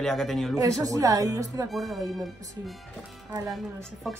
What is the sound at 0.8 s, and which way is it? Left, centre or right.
Speech, right.